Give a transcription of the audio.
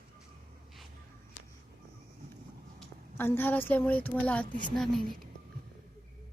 अंधार असल्यामुळे तुम्हाला आत दिसणार नाही नीट.